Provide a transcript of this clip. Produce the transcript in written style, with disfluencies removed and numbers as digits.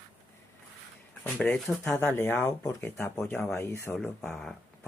Hombre, esto está daleado porque está apoyado ahí solo para.